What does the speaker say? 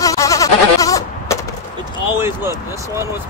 It's always, look, this one was